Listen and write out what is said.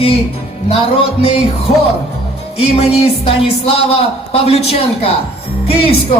Народний хор імені Станіслава Павлюченка Київського.